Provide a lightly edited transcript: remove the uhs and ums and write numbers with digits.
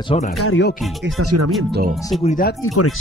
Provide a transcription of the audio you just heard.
Personas, karaoke, estacionamiento, seguridad y conexión.